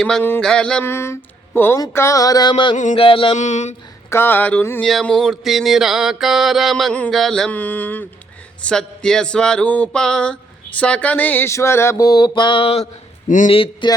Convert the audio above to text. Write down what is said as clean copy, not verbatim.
మంగళం ఓంకారమంగళం కారుణ్యమూర్తి నిరాకార మంగళం సత్యస్వరూప సకనేశ్వర భూప నిత్య.